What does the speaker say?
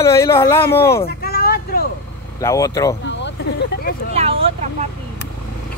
Ahí lo jalamos. Saca la otro. La otro. La otra, papi.